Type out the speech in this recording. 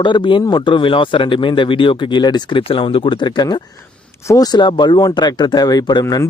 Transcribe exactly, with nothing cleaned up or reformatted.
தொடர்பு எண் மற்றும் விலாசம் ரெண்டுமே இந்த வீடியோக்கு கீழே டிஸ்கிரிப்ஷனில் வந்து கொடுத்துருக்காங்க. ஃபோர்ஸில் பல்வான் டிராக்டர் தேவைப்படும் நண்பர்.